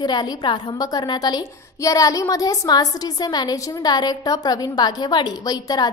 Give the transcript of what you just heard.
Rally प्रारंभ करण्यात आली. या रॅलीमध्ये smart सिटीचे managing director Pravin Bagewadi व इतर.